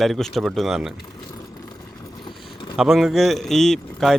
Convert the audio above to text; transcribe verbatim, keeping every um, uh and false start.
എല്ലാവർക്കും ഇഷ്ടപ്പെട്ടു എന്ന് പറഞ്ഞു. അപ്പോൾ നിങ്ങൾക്ക് ഈ കാര്യം.